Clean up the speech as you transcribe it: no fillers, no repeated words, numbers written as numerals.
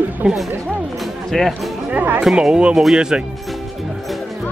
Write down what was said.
食啊！佢冇啊，冇嘢食。